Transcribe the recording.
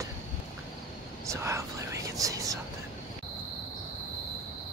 So hopefully we can see something.